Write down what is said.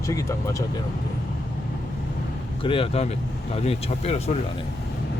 저기 딱 맞춰야 되는데. 그래야 다음에 나중에 차 빼라 소리를 안 해.